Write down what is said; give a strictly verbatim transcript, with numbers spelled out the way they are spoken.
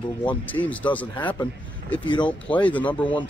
One teams doesn't happen if you don't play the number one.